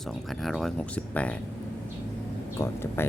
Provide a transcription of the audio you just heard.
2568 ก่อนจะไป